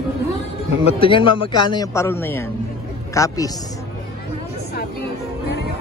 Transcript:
Tingin mo magkano yung parol na yan? Kapis. Sabi.